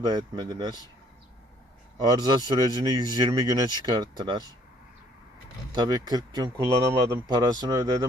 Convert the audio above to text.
Da etmediler. Arıza sürecini 120 güne çıkarttılar. Tabii 40 gün kullanamadım, parasını ödedim.